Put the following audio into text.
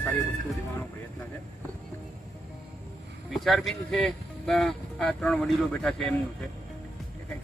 સારી વસ્તુ દેવાનો પ્રયત્ન છે. વિચારબીન છે, આ ત્રણ વડીલો બેઠા છે એમનું છે. એ કંઈક.